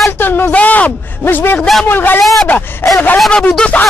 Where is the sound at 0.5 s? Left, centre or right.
Left.